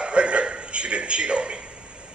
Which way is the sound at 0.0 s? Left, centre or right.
Right.